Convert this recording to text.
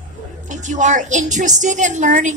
If you are interested in learning